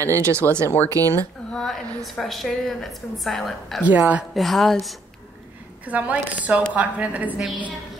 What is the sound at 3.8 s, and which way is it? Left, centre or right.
Speech, centre.